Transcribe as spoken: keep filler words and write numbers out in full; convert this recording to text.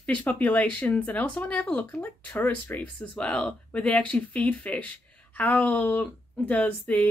Fish populations, and I also want to have a look at like tourist reefs as well, where they actually feed fish. How does the